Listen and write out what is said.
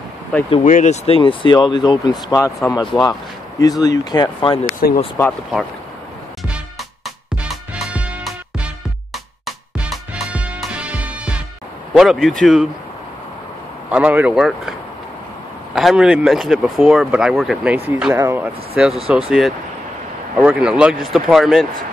Like the weirdest thing to see all these open spots on my block. Usually you can't find a single spot to park. What up, YouTube? On my way to work. I haven't really mentioned it before, but I work at Macy's now as a sales associate. I work in the luggage department.